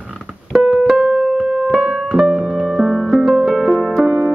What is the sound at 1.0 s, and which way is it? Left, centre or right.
Music, right.